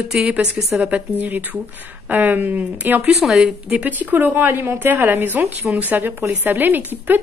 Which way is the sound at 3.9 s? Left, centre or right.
Right.